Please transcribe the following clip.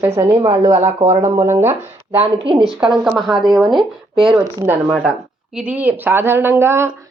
అని వాళ్ళు అలా కోరడం మూలంగా దానికి నిష్కళంక మహాదేవ్ అని పేరు వచ్చిందనమాట. ఇది సాధారణంగా.